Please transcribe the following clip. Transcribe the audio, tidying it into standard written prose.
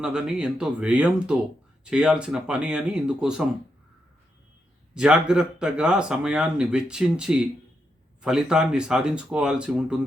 ఉన్నదని, ఎంతో వ్యయంతో చేయాల్సిన పని అని, ఇందుకోసం జాగ్రత్తగా సమయాన్ని వెచ్చించి ఫలితాన్ని సాధించుకోవాల్సి ఉంటుంది.